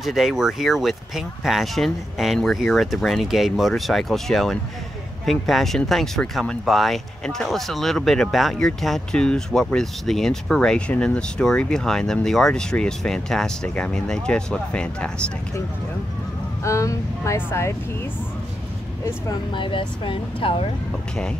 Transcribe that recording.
Today we're here with Pink Passion, and we're here at the Renegade Motorcycle Show. And Pink Passion, thanks for coming by and tell us a little bit about your tattoos. What was the inspiration and the story behind them? The artistry is fantastic. I mean, they just look fantastic. Thank you. My side piece is from my best friend, Tower. Okay.